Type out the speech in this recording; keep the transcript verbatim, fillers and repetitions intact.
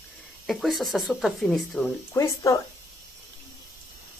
E questo sta sotto al finestrone. Questo.